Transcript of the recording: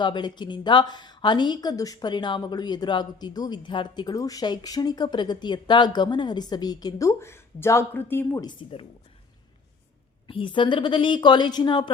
ಬೆಳಕಿನಿಂದ ಅನೇಕ ದುಷ್ಪರಿಣಾಮಗಳು ಎದುರಾಗುತ್ತಿದ್ದು, ವಿದ್ಯಾರ್ಥಿಗಳು ಶೈಕ್ಷಣಿಕ ಪ್ರಗತಿಯತ್ತ ಗಮನಹರಿಸಬೇಕೆಂದು ಜಾಗೃತಿ ಮೂಡಿಸಿದರು. ಈ ಸಂದರ್ಭದಲ್ಲಿ ಕಾಲೇಜಿನ